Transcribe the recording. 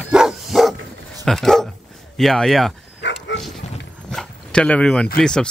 Yeah. Tell everyone, please subscribe.